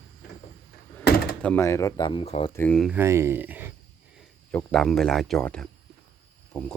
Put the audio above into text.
ทำไมรถดำเขาถึงให้ ยกดำเวลาจอดครับ ผมก็